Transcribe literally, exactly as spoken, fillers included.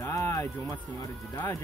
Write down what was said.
Idade ou uma senhora de idade.